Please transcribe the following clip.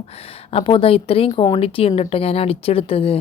അപ്പോൾ ഇതാ ഇത്രയും ക്വാണ്ടിറ്റി ഉണ്ട് കേട്ടോ ഞാൻ അടിച്ചെടുത്തത്.